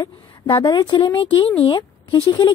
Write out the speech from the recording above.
দাদারের ছেলে মেয়েকেই নিয়ে হেসে খেলে।